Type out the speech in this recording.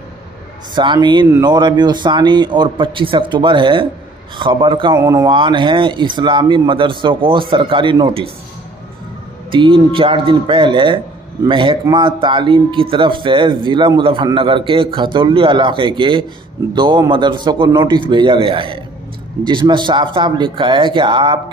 सामीन, 9 रबी सानी और 25 अक्टूबर है। ख़बर का उन्वान है इस्लामी मदरसों को सरकारी नोटिस। 3-4 दिन पहले महकमा तालीम की तरफ से ज़िला मुजफ्फरनगर के खतौली इलाके के 2 मदरसों को नोटिस भेजा गया है, जिसमें साफ साफ लिखा है कि आप।